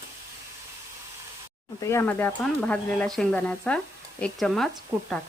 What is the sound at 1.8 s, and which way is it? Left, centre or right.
Speech, centre.